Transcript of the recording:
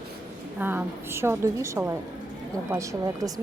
Що довішала, я бачила, як розвішала.